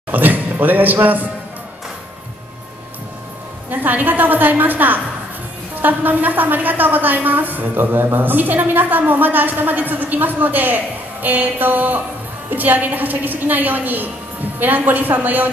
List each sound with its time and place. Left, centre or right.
0.1 s speech: right
3.7 s a woman's voice: right